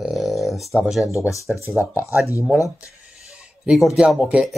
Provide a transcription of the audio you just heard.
sta facendo questa terza tappa ad Imola. Ricordiamo che